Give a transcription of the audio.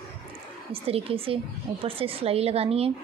इस तरीके से ऊपर से सिलाई लगानी है।